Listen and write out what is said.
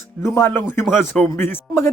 Lumalangoy yung mga zombies. Maganda.